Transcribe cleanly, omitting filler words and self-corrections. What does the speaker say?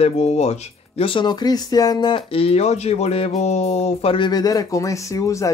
Watch. Io sono Christian e oggi volevo farvi vedere come si usa.